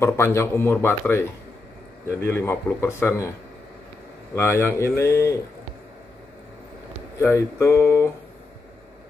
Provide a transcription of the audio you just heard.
Perpanjang umur baterai, jadi 50% ya. Nah, yang ini yaitu.